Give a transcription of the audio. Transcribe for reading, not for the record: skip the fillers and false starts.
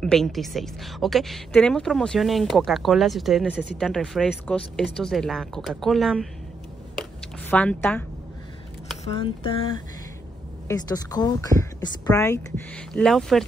26, ¿ok? Tenemos promoción en Coca-Cola si ustedes necesitan refrescos, estos de la Coca-Cola, Fanta, estos Coke, Sprite. La oferta.